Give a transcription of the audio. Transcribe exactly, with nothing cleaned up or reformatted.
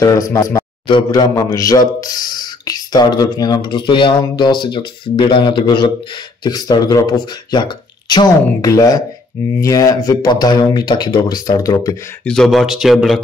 Teraz ma, ma. Dobra, mamy rzadki stardrop, nie no, po prostu ja mam dosyć od wybierania tego, że tych stardropów, jak ciągle nie wypadają mi takie dobre stardropy. I zobaczcie, brakuje.